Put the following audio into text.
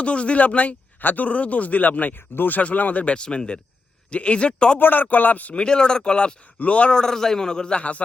দোষ দিলাম নাই, হাতুরেরও দোষ দিলাম নাই, দোষ আসলে আমাদের ব্যাটসম্যানদের। যে এই যে top order collapse, middle order collapse, lower order যাই মনে করে যে।